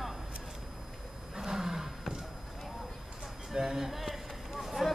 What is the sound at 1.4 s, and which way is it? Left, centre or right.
Roar, centre.